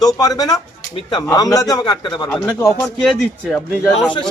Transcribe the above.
পারবে না, মিথ্যা মামলাতে আমাকে আটকাতে পারবে না। আপনাকে অফার কে দিচ্ছে? আপনি যা অবশ্যই।